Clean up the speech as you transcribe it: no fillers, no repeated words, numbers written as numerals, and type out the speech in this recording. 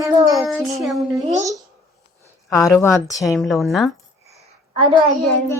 వచనం నుండి 6వ అధ్యాయంలో ఉన్న 6వ అధ్యాయం.